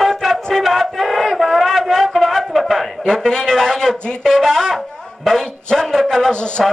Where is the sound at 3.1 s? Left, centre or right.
Centre.